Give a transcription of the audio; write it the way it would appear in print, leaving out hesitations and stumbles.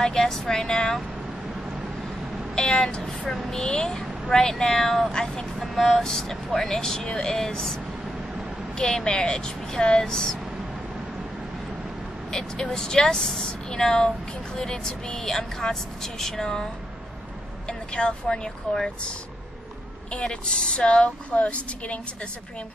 I guess, right now. And for me, right now, I think the most important issue is gay marriage, because it was just, concluded to be unconstitutional in the California courts, and it's so close to getting to the Supreme